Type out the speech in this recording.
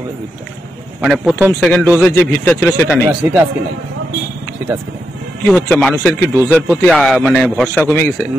মানে প্রথম সেকেন্ড ডোজের যে ভিড়টা ছিল সেটা নেই? সেটা আজকে নাই, সেটা আজকে নাই। কি হচ্ছে, মানুষের কি ডোজের প্রতি মানে ভরসা কমে গেছে?